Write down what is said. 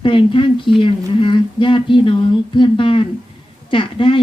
แปลงข้างเคียงนะคะ ญาติพี่น้องเพื่อนบ้าน จะได้